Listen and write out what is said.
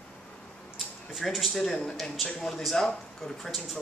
If you're interested in checking one of these out, go to printing for